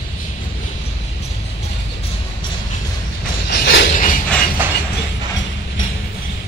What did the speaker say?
(no speech)